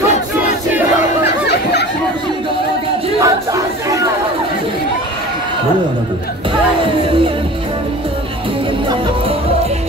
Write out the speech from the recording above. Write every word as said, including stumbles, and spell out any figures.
노래 안 하고.